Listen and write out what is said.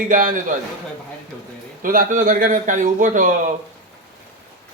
गाळा देतो आधी. बाहेर ठेवतोय रे. तो जातो तो गडगड खाली उभो ठेव.